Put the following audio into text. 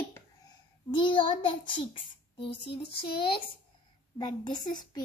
These are the chicks. Do you see the chicks? But this is